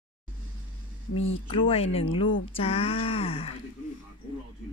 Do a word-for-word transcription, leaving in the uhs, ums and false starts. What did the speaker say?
มีกล้วยหนึ่งลูกจ้า